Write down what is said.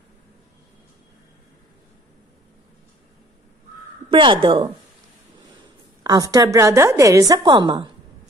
Brother. After brother, there is a comma.